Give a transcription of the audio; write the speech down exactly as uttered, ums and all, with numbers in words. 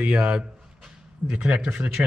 The, uh, the connector for the